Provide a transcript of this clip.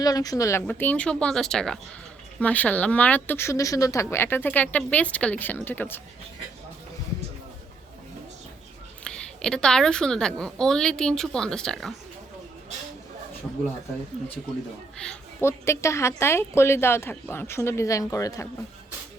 অনেক সুন্দর লাগবে। 350 টাকা, মাশাআল্লাহ, মারাত্মক সুন্দর সুন্দর থাকবে, একটা থেকে একটা বেস্ট কালেকশন, ঠিক আছে। এটা তো আরো সুন্দর থাকবে, অনলি 350 টাকা। সবগুলো হাতায় নিচে কলি দেওয়া, প্রত্যেকটা হাতায় কলি দেওয়া থাকবে, অনেক সুন্দর ডিজাইন করে থাকবে।